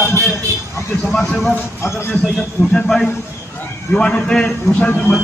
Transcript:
आपले आमचे समाजसेवक आदरणीय सय्यद हुसेनभाई, युवा नेते विशालजी.